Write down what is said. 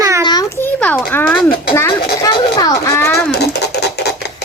น้ำที่เบาอามน้ำข้ามเบาอาม